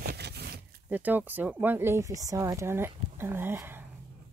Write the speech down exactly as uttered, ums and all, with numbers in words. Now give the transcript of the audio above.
The dogs won't leave his side on it. And there.